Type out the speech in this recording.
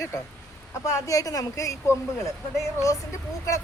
കേട്ടോ. അപ്പോൾ ആദ്യമായിട്ട് നമുക്ക് ഈ കൊമ്പുകൾ, ഇപ്പോൾ ഈ റോസിന്റെ പൂക്കളൊക്കെ.